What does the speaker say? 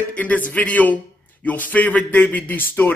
In this video, your favorite Davey D story.